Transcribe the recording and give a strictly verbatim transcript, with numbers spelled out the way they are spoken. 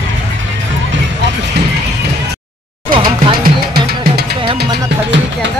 तो हम finally enter कर चुके हैं मन्नत हवेली के अंदर।